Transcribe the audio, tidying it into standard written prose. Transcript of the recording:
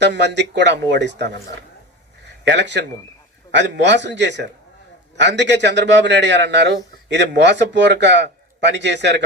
మందికి కూడా అమ్మఒడి ఇస్తానన్నారు ఎలక్షన్ ముందు. అది మోసం చేశారు. అందుకే చంద్రబాబు నాయుడు గారు అన్నారు, ఇది మోసపూర్వక పని చేశారు.